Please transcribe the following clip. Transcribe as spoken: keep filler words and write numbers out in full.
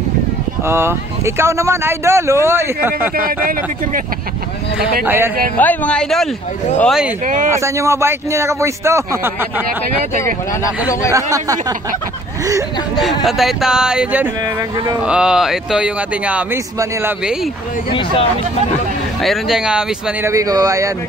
Oh, ikaw naman, idol, oy. Ayan. Oy, mga idol. Oy, asan yung mga bike niyo nakapwesto? Wala na gulong. Tatay tayo dyan. Oh, ito yung ating uh, Miss Manila Bay. Miss, uh, Miss Manila Bay. Mayroon dyan uh, Miss Manila Bay, kababayan.